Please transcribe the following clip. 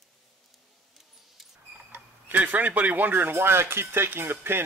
Okay, for anybody wondering why I keep taking the pin